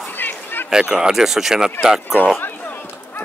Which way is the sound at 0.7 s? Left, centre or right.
Centre.